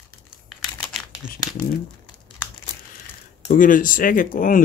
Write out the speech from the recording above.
보시면요. 여기를 세게 꾹.